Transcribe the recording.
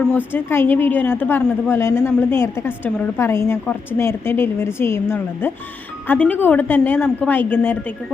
Almost കഴിഞ്ഞ വീഡിയോനകത്ത് പറഞ്ഞതുപോലെ തന്നെ നമ്മൾ നേരത്തെ കസ്റ്റമറോട് പറയും ഞാൻ കുറച്ച് നേരത്തെ ഡെലിവറി ചെയ്യും എന്നുള്ളത്. അതിന്റെ കൂടെ തന്നെ നമുക്ക് വൈകുന്നേരത്തേക്ക്.